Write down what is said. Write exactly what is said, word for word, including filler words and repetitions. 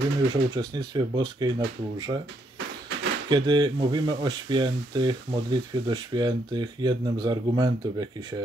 Mówimy już o uczestnictwie w boskiej naturze. Kiedy mówimy o świętych, modlitwie do świętych, jednym z argumentów, jaki się